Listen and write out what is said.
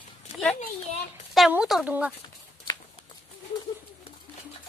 ये नहीं है। तेरा मुंह तोड़ दूंगा।